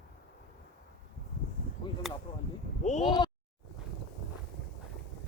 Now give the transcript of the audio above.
공이 좀 앞으로 간지? 오!